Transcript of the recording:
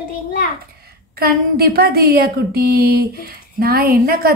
சொல்றீங்களா? கண்டிப்பா தியா குட்டி, நான் என்ன